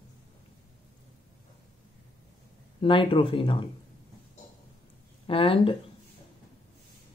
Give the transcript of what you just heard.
nitrophenol and